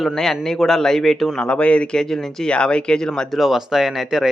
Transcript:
ఉన్నాయి. అన్నీ కూడా లైవ్ వెయిట్ 45 కేజీల నుంచి 50 కేజీల మధ్యలో వస్తాయని అయితే.